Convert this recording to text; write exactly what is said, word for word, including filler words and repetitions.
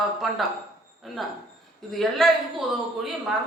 பண்டம். என்ன இது எல்லா இதுக்கும் உதவக்கூடிய மருந்து.